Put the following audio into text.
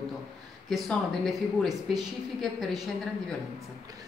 Che sono delle figure specifiche per i centri antiviolenza.